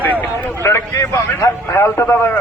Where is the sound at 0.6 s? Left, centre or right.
Left.